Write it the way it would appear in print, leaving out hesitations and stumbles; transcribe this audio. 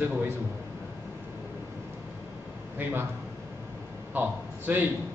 这个为主，可以吗？好，所以。